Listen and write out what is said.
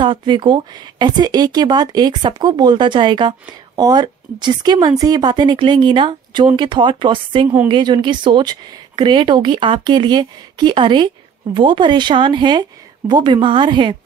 सातवें को, ऐसे एक के बाद एक सबको बोलता जाएगा। और जिसके मन से ये बातें निकलेंगी ना, जो उनके थॉट प्रोसेसिंग होंगे, जो उनकी सोच क्रिएट होगी आपके लिए कि अरे वो परेशान है, वो बीमार है।